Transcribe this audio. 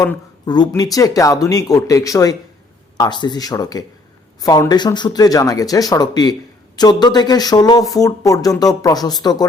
রূপ নিচ্ছে একটি আধুনিক ও টেকসই আরসিসি সড়কে। ফাউন্ডেশন সূত্রে জানা গেছে, সড়কটি 14 থেকে 16 ফুট পর্যন্ত প্রশস্ত করে।